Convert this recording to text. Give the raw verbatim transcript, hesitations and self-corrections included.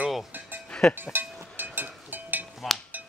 All. Come on.